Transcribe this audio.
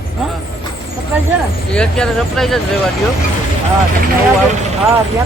હા, સરપ્રાઈઝ છે ને? એ અત્યારે સરપ્રાઈઝ જ રહેવા દ્યો. હા, તમને યાદ હા.